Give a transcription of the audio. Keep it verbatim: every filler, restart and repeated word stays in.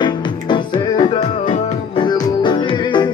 Sestra.